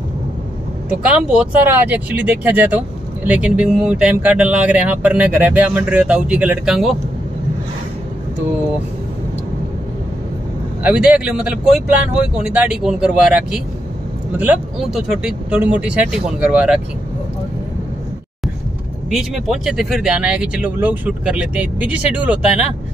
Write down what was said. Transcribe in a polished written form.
तो काम बहुत सारा आज एक्चुअली देखा जाए तो, लेकिन भी मुँह टाइम काटन लाग रहे यहाँ पर न घर ब्याह मंड रहे हो ताऊ जी के लड़का को। तो अभी देख लो, मतलब कोई प्लान हो ही कोनी, दाढ़ी कौन करवा रखी, मतलब ऊँ तो छोटी थोड़ी मोटी सेट ही कौन करवा रखी। बीच में पहुंचे थे, फिर ध्यान आया कि चलो व्लॉग शूट कर लेते हैं। बिजी शेड्यूल होता है ना।